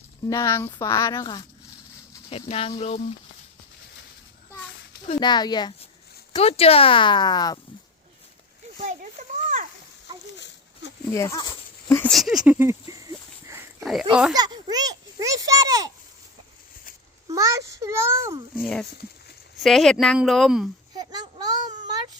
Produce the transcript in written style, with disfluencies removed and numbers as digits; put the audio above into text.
นางฟ้าเนาะค่ะ เห็ดนางลมพึ่งดาว Yeah, good job. Wait, there's some more. I think Yes. I oh Reset it. Mushroom. Yes, say เห็ดนางลม เห็ดนางรม.